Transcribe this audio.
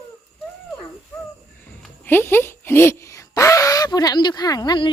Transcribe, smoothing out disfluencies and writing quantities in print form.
เฮ้ยเฮ้ยนี่ป้าผู้นั้นมันอยู่ข้างนั่น